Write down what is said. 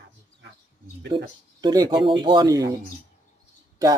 ตัวเลขของหลวงพ่อนี่ จะ